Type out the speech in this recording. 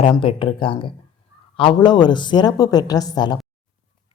வரம் பெற்றிருக்காங்க. அவ்வளோ ஒரு சிறப்பு பெற்ற ஸ்தலம்.